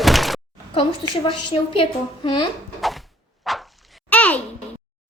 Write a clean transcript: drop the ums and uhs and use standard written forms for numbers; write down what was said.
Komuś tu się właśnie upiekło, hmm? Ej!